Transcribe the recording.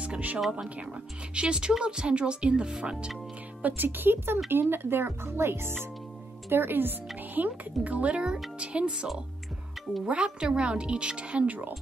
It's gonna show up on camera. She has two little tendrils in the front, but to keep them in their place, there is pink glitter tinsel wrapped around each tendril.